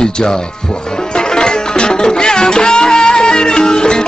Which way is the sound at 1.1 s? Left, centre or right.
Left.